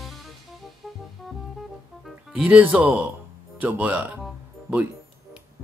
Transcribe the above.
이래서 저 뭐야 뭐.